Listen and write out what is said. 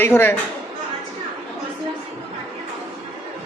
এই ঘরে।